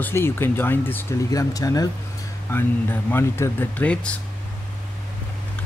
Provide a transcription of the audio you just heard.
You can join this Telegram channel and monitor the trades.